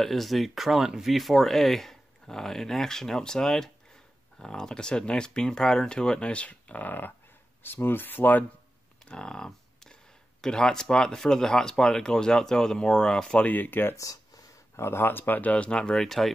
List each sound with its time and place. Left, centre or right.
0.0 s speech: centre; by 8.5 s left
9.0 s a sound: centre
10.4 s speech: centre
13.5 s speech: left
13.9 s a sound: left
14.8 s speech: left; by 16.3 s centre